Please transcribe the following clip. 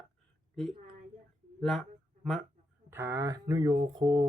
attakilamathānuyogo